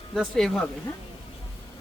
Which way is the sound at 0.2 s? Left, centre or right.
Centre.